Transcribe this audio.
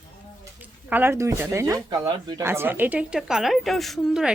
Colour দুইটা, তাই না? কালার দুইটা। আচ্ছা, এটা একটা কালার, এটাও সুন্দর।